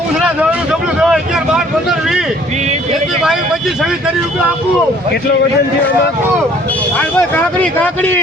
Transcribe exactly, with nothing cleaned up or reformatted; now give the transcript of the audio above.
દસ, ડબલું દસ, અગિયાર, બાર, પંદર, વીસ, એકવીસ, બાવીસ, પચીસ, છવ્વીસ, ત્રીસ રૂપિયા આપું. કેટલો વજન છે આમાં? આપું. હાલ ભાઈ, કાકડી કાકડી.